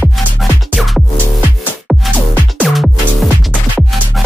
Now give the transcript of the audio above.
(no speech)